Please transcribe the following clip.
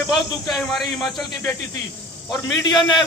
बहुत दुख है, हमारे हिमाचल की बेटी थी और मीडिया ने।